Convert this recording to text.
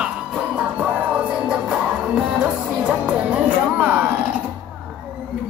나로 시작되는 드라마.